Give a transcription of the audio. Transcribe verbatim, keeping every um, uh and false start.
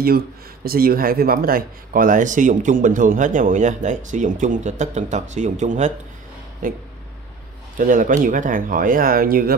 Dư, nó sẽ dư hai phím bấm ở đây, còn lại sử dụng chung bình thường hết nha mọi người nha. Đấy, sử dụng chung cho tất tần tật, sử dụng chung hết. Đấy. Cho nên là có nhiều khách hàng hỏi như cái.